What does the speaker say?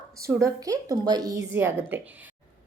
ಸುಡೋಕ್ಕೆ ತುಂಬ ಈಸಿ ಆಗುತ್ತೆ.